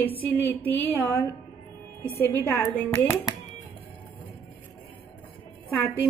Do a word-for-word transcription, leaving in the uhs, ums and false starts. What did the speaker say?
मिर्ची ली थी और इसे भी डाल देंगे। साथ ही।